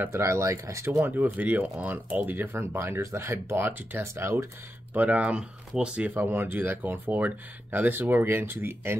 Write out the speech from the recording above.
That I like. I still want to do a video on all the different binders that I bought to test out, but we'll see if I want to do that going forward. Now this is where we're getting to the end.